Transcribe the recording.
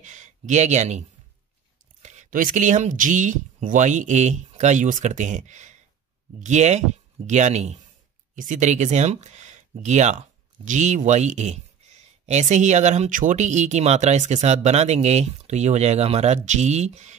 ज्ञ ज्ञानी। तो इसके लिए हम GYA का यूज़ करते हैं, ज्ञ ज्ञानी। इसी तरीके से हम ज्ञा GYA। ऐसे ही अगर हम छोटी ई की मात्रा इसके साथ बना देंगे तो ये हो जाएगा हमारा GYA।